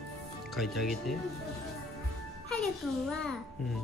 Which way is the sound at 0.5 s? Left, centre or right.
Centre.